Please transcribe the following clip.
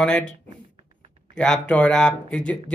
On it, Aptoide app.